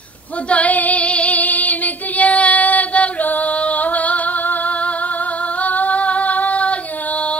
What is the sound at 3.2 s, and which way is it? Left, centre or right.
Singing, left.